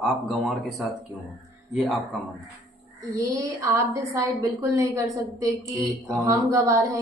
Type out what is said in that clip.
आप गंवार के साथ क्यों हो, ये आपका मन है। ये आप डिसाइड बिल्कुल नहीं कर सकते कि हम गंवार हैं।